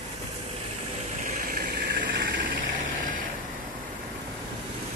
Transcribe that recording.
(no speech)